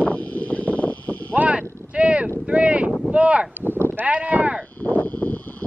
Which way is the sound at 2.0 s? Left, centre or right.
Right.